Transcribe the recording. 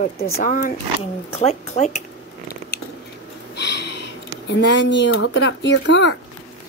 Put this on and click, click. And then you hook it up to your car.